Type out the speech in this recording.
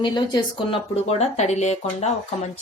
నిల్వ చేసుకున్నప్పుడు కూడా తడి లేకుండా ఒక మంచి